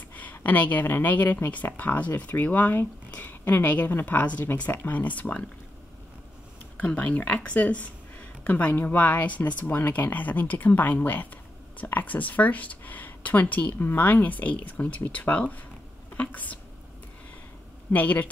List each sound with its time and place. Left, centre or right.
0.1 s speech: left
6.8 s speech: left
17.9 s speech: left